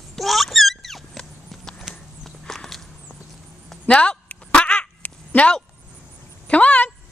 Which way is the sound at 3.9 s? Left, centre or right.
Centre.